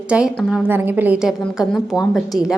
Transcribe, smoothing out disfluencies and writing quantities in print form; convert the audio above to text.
നമ്മളവിടെ നിന്ന് ഇറങ്ങിയപ്പോൾ ലേറ്റായപ്പോൾ നമുക്കന്ന് പോകാൻ പറ്റിയില്ല.